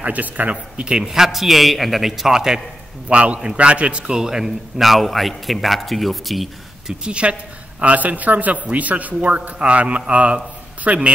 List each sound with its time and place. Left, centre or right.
0.0 s a man's voice: right; by 2.6 s centre
3.1 s a man's voice: right
4.2 s a man's voice: centre
6.9 s a man's voice: right